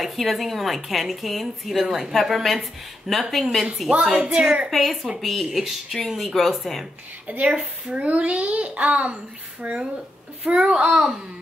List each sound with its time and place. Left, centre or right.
0.0 s a woman's voice: centre
4.4 s a child's voice: right
4.6 s a woman's voice: centre
7.2 s a child's voice: right